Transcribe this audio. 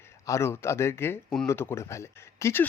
আরও তাদেরকে উন্নত করে ফেলে। কিছু।